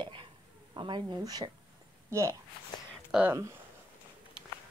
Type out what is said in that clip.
There. On my new shirt. Yeah.